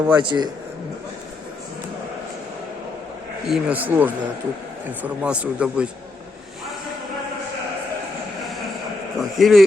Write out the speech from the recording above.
Давайте, имя сложное, тут информацию добыть. Так, или